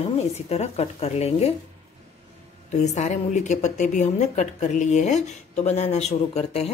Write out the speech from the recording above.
हम इसी तरह कट कर लेंगे। तो ये सारे मूली के पत्ते भी हमने कट कर लिए हैं। तो बनाना शुरू करते हैं।